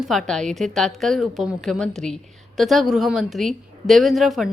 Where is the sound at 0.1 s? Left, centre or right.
Centre.